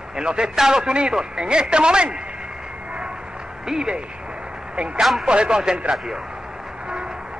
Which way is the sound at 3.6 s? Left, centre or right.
Centre.